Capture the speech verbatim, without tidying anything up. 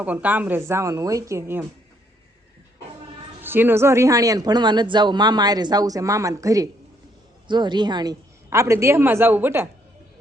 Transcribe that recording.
લોકોને કામ રે જવાનું હોય કે એમ. શીનું જો રિહાણીયાને ભણવા નથી જવું, મામા આરે જવું છે, મામાને ઘરે. જો રિહાણી, આપણે દેહમાં જવું બટા.